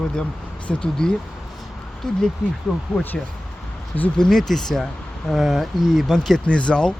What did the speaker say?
Йдемо все туди. Тут для тих, хто хоче зупинитися, і банкетний зал.